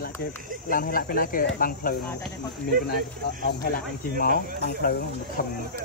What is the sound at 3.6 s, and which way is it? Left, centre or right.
Speech, left.